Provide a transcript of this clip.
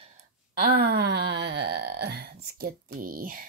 Let's get the